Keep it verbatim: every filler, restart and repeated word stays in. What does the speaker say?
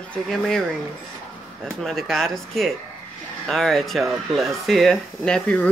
Lipstick and my earrings. That's my the Goddess kit. All right, y'all. Bless here. Nappy.